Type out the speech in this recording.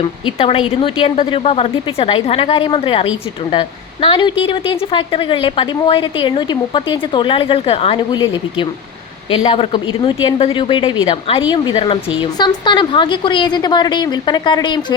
ഇത്തവണ 250 രൂപ വർദ്ധിപ്പിച്ചതായി ധനകാര്യമന്ത്രി അറിയിച്ചിട്ടുണ്ട്. 425 ഫാക്ടറികളിലെ 13,835 തൊഴിലാളികൾക്ക് ആനുകൂല്യം ലഭിക്കും. എല്ലാവർക്കും 250 രൂപയുടെ വീതം അരിയും വിതരണം ചെയ്യും. സംസ്ഥാന ഭാഗ്യക്കുറി ഏജന്റുമാരുടെയും വിൽപ്പനക്കാരുടെയും.